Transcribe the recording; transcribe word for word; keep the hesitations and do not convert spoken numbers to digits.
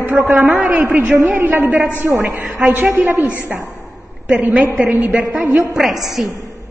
Proclamare ai prigionieri la liberazione, ai ciechi la vista, per rimettere in libertà gli oppressi.